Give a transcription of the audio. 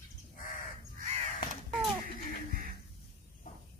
(no speech)